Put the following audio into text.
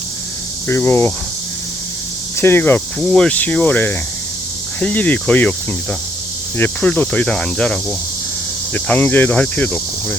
그리고 체리가 9월, 10월에 할 일이 거의 없습니다. 이제 풀도 더 이상 안 자라고 이제 방제도 할 필요도 없고.